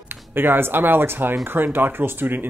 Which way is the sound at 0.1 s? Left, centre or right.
Right.